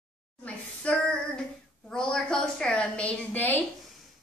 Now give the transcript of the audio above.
My third roller coaster at Maze Day.